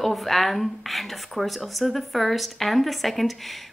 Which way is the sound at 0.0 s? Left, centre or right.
Centre.